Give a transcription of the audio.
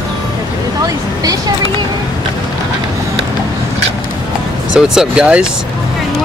There's all these fish over here. So what's up, guys?